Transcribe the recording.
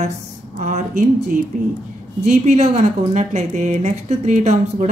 Are in GP. జీపీలో కనుక ఉన్నట్లయితే next three terms కూడా.